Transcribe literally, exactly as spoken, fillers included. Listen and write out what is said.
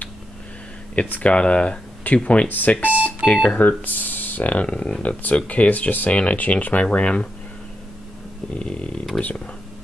It's got a two point six gigahertz, and that's okay. It's just saying I changed my RAM. Resume.